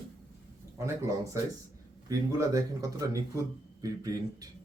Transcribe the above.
অনেক long size. প্রিন্টগুলো দেখেন কতটা নিখুঁত প্রিন্ট।